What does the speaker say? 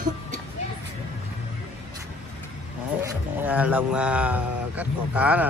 Đấy, lồng cắt vỏ cá là.